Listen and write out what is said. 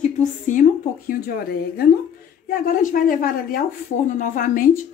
Aqui por cima, um pouquinho de orégano. E agora a gente vai levar ali ao forno novamente.